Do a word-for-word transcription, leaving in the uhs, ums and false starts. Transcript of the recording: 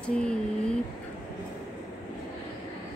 Jeep.